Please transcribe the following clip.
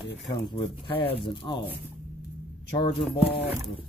It comes with pads and all. Charger block with